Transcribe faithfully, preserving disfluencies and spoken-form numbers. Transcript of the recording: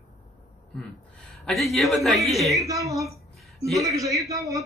हम्म। अच्छा, ये बताइए। मलिक ज़हीर था वहाँ, मलिक ज़हीर था वहाँ।